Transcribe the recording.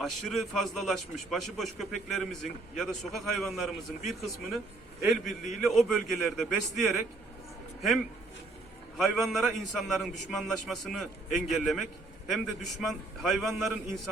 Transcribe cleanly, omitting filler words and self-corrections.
Aşırı fazlalaşmış başıboş köpeklerimizin ya da sokak hayvanlarımızın bir kısmını el birliğiyle o bölgelerde besleyerek hem hayvanlara insanların düşmanlaşmasını engellemek hem de düşman hayvanların insan.